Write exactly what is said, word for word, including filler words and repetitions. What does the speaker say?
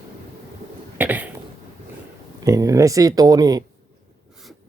นี่ในสี่ตัวนี่